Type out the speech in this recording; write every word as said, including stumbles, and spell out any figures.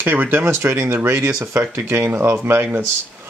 Okay, we're demonstrating the radius effect again of magnets.